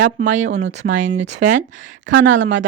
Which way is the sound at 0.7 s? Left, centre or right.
Right.